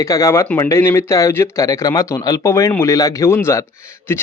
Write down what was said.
एका गावात मंडईनिमित्त आयोजित कार्यक्रमातून अल्पवयीन मुलीला घेऊन जात तिच्या.